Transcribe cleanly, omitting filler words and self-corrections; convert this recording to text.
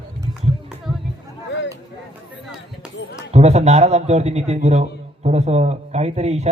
थोडस नाराज आमच्यावरती नितीन गुरव, थोडस काहीतरी इशारा.